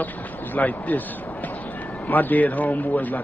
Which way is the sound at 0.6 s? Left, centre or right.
Left.